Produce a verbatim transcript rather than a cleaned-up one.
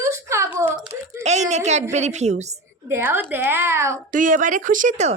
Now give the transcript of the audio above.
খাবো। এই নে ক্যাডবেরি ফিউজ। দাও দাও। তুই এবারে খুশি তো?